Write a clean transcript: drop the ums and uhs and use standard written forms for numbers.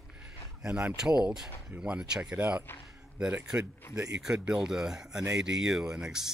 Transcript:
And I'm told, if you want to check it out, that you could build an ADU, an